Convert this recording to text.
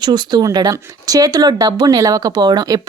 చూస్తూ ఉండడం, చేతిలో డబ్బు నిలవకపోవడం.